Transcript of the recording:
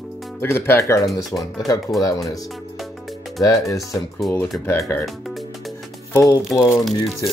Look at the pack art on this one. Look how cool that one is. That is some cool looking pack art. Full blown Mewtwo.